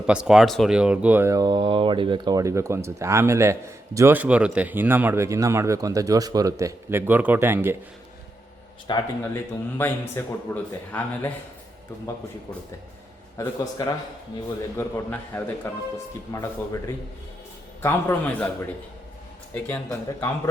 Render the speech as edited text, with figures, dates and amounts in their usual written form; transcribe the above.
ಸ್ವಲ್ಪ ಸ್ಕ್ವಾಟ್ಸ್ ಹೊಡೆಯೋವರೆಗೂ ಅಯ್ಯೋ ಹೊಡಿಬೇಕಾ ಹೊಡಿಬೇಕು ಅನಿಸುತ್ತೆ. ಆಮೇಲೆ ಜೋಶ್ ಬರುತ್ತೆ, ಇನ್ನೂ ಮಾಡಬೇಕು, ಇನ್ನೂ ಮಾಡಬೇಕು ಅಂತ ಜೋಶ್ ಬರುತ್ತೆ. ಲೆಗ್ ವರ್ಕೌಟೇ ಹಂಗೆ, ಸ್ಟಾರ್ಟಿಂಗಲ್ಲಿ ತುಂಬ ಹಿಂಸೆ ಕೊಟ್ಬಿಡುತ್ತೆ, ಆಮೇಲೆ ತುಂಬ ಖುಷಿ ಕೊಡುತ್ತೆ. ಅದಕ್ಕೋಸ್ಕರ ನೀವು ಲೆಗ್ ವರ್ಕೌಟ್ನ ಯಾವುದೇ ಕಾರಣಕ್ಕೂ ಸ್ಕಿಪ್ ಮಾಡೋಕ್ಕೆ ಹೋಗ್ಬೇಡ್ರಿ, ಕಾಂಪ್ರಮೈಸ್ ಆಗಬೇಡಿ. ಏಕೆ ಅಂತಂದರೆ.